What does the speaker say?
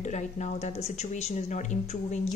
Right now that the situation is not improving.